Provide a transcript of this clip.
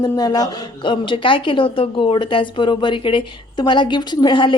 म्हणजे काय केलं होतं गोड, त्याचबरोबर इकडे तुम्हाला गिफ्ट मिळाले.